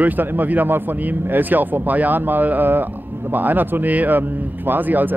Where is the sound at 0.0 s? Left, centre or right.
Right.